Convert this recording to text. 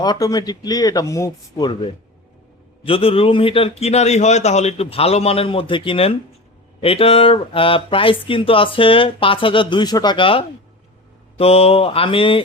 Automatically এটা move করবে। যদি রুম হিটার কিনারই হয় তাহলে একটু ভালো মানের মধ্যে কিনেন। এটার প্রাইস কিন্তু আছে 5200 টাকা। তো আমি